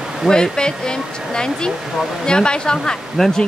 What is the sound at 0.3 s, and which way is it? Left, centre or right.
A woman's voice, centre.